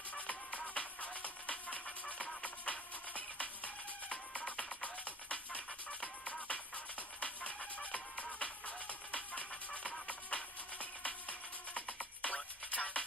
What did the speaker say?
(no speech)